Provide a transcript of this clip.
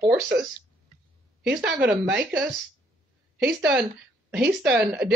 Force us. He's not going to make us. He's done.